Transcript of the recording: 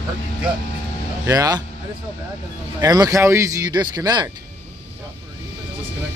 Hurt your gut. Yeah. I just felt bad because I was like, And look how easy you disconnect. Disconnect.